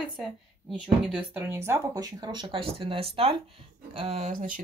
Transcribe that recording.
Ничего не дает сторонних запахов. Очень хорошая качественная сталь. Значит,